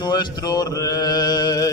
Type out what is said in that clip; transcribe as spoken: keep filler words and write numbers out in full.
Nuestro Rey.